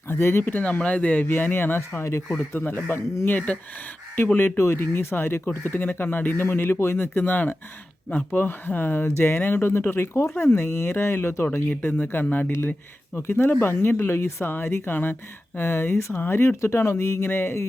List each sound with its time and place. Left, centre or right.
0.1 s speech: left
4.4 s speech: left
11.7 s speech: left
12.5 s speech: left
16.1 s speech: left
16.6 s speech: left